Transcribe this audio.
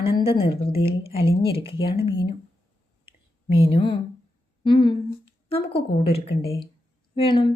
ആനന്ദ നിർവൃതിയിൽ അലിഞ്ഞിരിക്കുകയാണ് മീനു. മീനു, നമുക്ക് കൂടൊരുക്കണ്ടേ? വേണം.